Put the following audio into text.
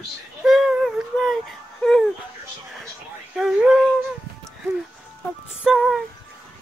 Here's my room outside.